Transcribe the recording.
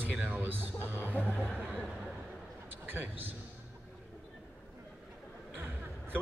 10 hours. Okay, so.